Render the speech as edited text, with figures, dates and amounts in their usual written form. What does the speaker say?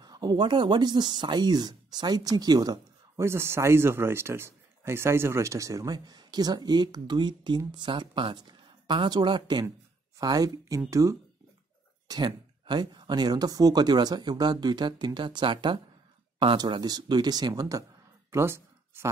अब what is the size? Size चाहिँ के हो त? What is the size of registers है? Size of registers हेरौँ है, के छ? 1 2 3 4 5, पाँचवटा 10, 5 इन्टु 10 है। अनि हेरौँ त 4 कतिवटा छ? एउटा, दुईवटा, तिनवटा, चारवटा, पाँचवटा, दुइटै सेम हो नि त, प्लस।